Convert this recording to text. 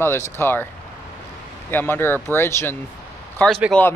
Oh, there's a car. Yeah, I'm under a bridge and cars make a lot of